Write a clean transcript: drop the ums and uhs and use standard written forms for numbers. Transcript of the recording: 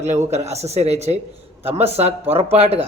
ఊకర్ అససే రేచే. తమ్మ సాక్ పొరపాటుగా.